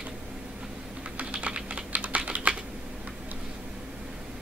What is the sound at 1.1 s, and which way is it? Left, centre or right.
Typing, right.